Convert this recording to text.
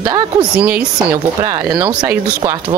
Da cozinha aí sim, eu vou pra área, não sair dos quartos.